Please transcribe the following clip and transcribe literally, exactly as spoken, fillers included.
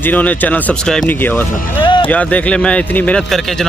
जिन्होंने channel subscribe नहीं किया हुआ था। यार देख ले, मैं इतनी मेहनत करके जनाब।